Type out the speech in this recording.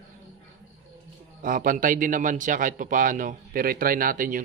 Pantay din naman siya kahit papaano. Pero i-try natin yung